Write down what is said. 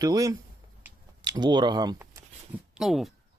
Тили ворога. Ну,